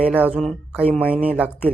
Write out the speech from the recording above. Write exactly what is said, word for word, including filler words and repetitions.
यायला अजून काही महिने लागतील.